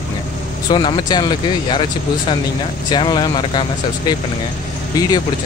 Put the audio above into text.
So நம்ம சேனலுக்கு யாராச்சும் புதுசாக இருந்தீங்கன்னா சேனலை மறக்காமல் சப்ஸ்கிரைப் பண்ணுங்கள். வீடியோ பிடிச்ச.